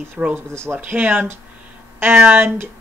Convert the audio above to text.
Throws with his left hand, and